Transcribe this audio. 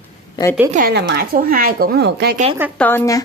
Rồi tiếp theo là mã số 2 cũng là một cây kéo cắt tôn nha.